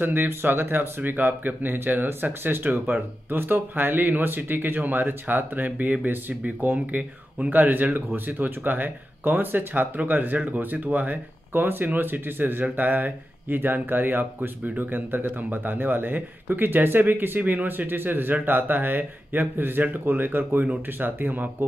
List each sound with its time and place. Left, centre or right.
0.0 s a man's voice: right